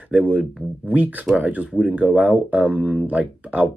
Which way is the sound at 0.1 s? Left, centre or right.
Right.